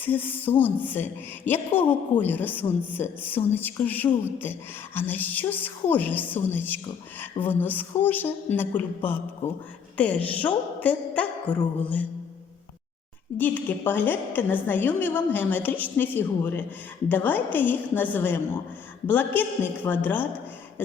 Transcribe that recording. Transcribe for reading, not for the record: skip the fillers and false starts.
Це сонце. Якого кольору сонце? Сонечко жовте. А на що схоже сонечко? Воно схоже на кульбабку, теж жовте та кругле. Дітки, погляньте на знайомі вам геометричні фігури. Давайте їх назвемо. Блакитний квадрат.